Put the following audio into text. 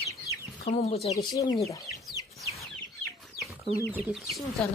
검은 무지개 씌웁니다. 검은 무지개 씌우잖아.